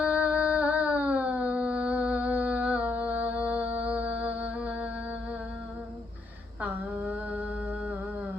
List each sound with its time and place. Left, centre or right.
0.0 s a sound: right
2.8 s music: right
6.6 s mantra: right